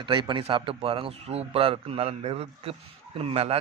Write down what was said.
Try பண்ணி சாப்பிட்டு பாருங்கள், சூப்பராக இருக்குது. நல்லா நெருக்கு மிளகா.